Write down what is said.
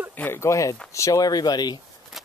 Here, go ahead, show everybody.